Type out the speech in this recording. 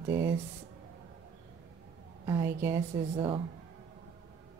This, I guess, is a